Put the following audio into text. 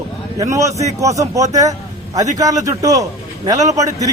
NOC కోసం పోతే అధికారుల చుట్టూ నెలలు పడి తిరిగి.